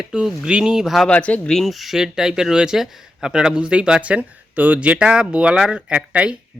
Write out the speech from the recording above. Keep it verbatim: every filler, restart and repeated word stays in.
একটু গ্রিনই ভাব আছে, গ্রিন শেড টাইপের রয়েছে, আপনারা বুঝতেই পারছেন। তো যেটা বলার একটাই।